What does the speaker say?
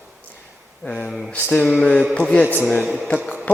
Z tym, powiedzmy, tak.